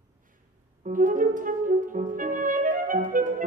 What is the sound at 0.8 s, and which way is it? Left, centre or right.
Music, right.